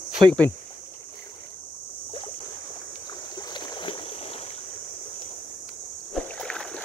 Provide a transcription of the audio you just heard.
Phơi kapin.